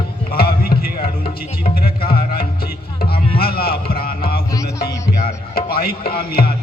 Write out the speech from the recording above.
भावी खेळाडूंची, चित्रकारांची आम्हाला प्राणाहून ती प्यार. पाईक आम्ही.